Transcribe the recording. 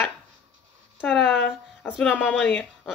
Ta-da! I spent all my money on